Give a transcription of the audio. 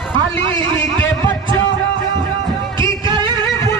अली के बच्चों की कर।